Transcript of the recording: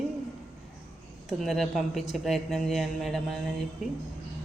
తొందరగా పంపించే ప్రయత్నం చేయండి మేడం అని చెప్పి.